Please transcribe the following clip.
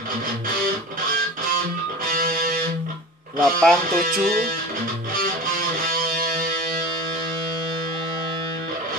8 7.